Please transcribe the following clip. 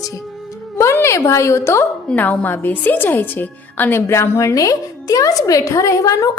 છે. બંને ભાઈઓ તો નાવમાં બેસી જાય છે અને બ્રાહ્મણને ત્યાં જ બેઠા રહેવાનું.